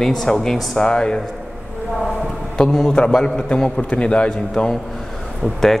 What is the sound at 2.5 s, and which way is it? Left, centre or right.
A man's voice, centre.